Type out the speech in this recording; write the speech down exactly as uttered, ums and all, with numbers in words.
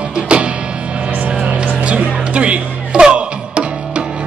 Two, three, four.